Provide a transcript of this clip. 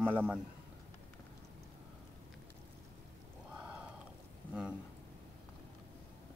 Malaman. Wow.